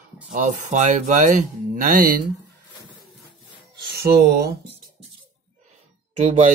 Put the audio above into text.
Of 5 by 9. So 2 by